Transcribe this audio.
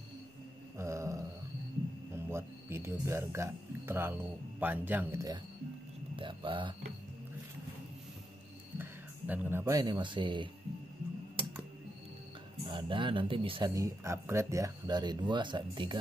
Membuat video biar gak terlalu panjang gitu ya, seperti apa. Dan kenapa ini masih ada, nanti bisa di upgrade ya dari 2 sampai 3.